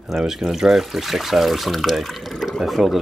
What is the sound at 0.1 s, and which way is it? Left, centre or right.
Speech, centre.